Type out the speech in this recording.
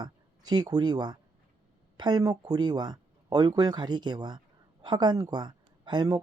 귀고리와 팔목고리와 얼굴 가리개와 화관과 발목.